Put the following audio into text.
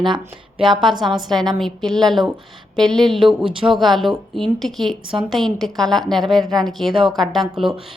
వ్యాపార సమస్యలైనా, మీ పిల్లలు పెళ్ళిళ్ళు, ఉద్యోగాలు, ఇంటికి సొంత ఇంటి కల నెరవేరడానికి ఏదో ఒక అడ్డంకులు.